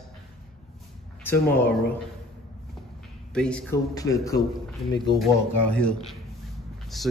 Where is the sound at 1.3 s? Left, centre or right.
Centre.